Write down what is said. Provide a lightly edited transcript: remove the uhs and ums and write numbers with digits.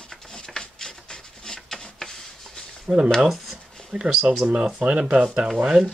For the mouth, make ourselves a mouth line about that wide.